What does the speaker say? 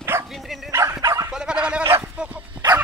Rin, rin, rin, rin. Vale, vale, vale, vale. Hop, hop.